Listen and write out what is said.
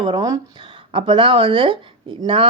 வரும். அப்போ தான் வந்து நான்.